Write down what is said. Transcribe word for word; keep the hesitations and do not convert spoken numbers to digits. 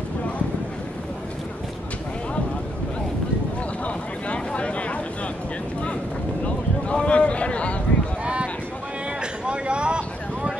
Come on, y'all.